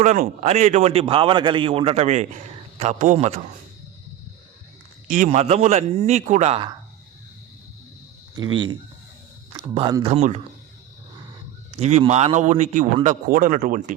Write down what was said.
అనేటువంటి భావన కలిగి ఉండటమే తపోమదం. ఈ మదములన్నీ కూడా ఇవి బంధములు, ఇవి మానవునికి ఉండకూడనటువంటివి.